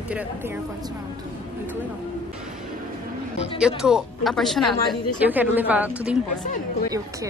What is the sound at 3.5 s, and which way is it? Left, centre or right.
A woman's voice, centre.